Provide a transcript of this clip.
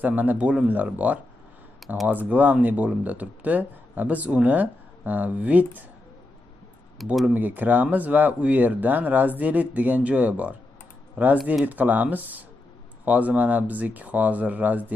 Mana bo'limlar bor. Hozir главный bo'limda turibdi. Biz uni вид bo'limiga kiramiz va u yerdan разделить degan joyi bor. Разделить qilamiz. Hozir mana bizniki hozir.